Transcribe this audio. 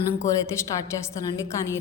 అన్నం కూర అయితే స్టార్ట్ చేస్తానండి. కానీ.